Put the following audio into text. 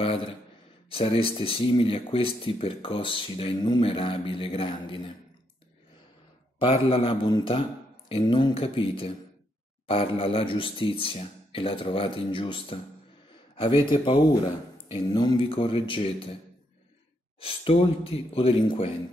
Padre, sareste simili a questi percossi da innumerabile grandine. Parla la bontà e non capite, parla la giustizia e la trovate ingiusta. Avete paura e non vi correggete. Stolti o delinquenti.